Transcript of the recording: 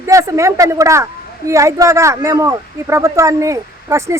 ఉద్దేశం ఏమిటని కూడా ఈ ఐద్వాగా మేము ఈ ప్రభుత్వాన్ని ప్రశ్నిస్తున్నాం.